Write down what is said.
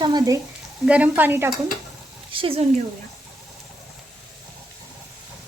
त्यामध्ये गरम पाणी टाकून शिजवून घेऊया.